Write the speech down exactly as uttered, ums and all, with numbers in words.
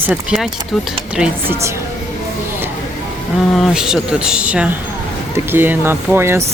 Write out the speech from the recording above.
п'ятдесят п'ять, тут тридцять. А, що тут ще? Такі на пояс.